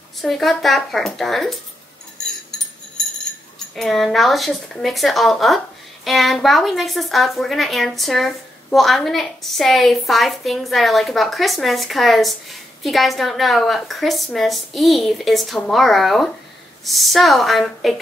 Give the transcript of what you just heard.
So we got that part done. And now let's just mix it all up. And while we mix this up, we're going to answer, well, I'm going to say 5 things that I like about Christmas, because if you guys don't know, Christmas Eve is tomorrow. So I'm